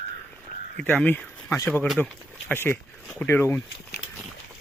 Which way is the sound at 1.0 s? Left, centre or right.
Left.